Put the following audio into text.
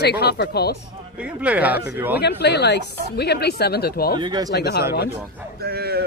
Take half for calls. We can play half if you want. We can play 7 to 12. You guys can like the hard ones. decide what you want.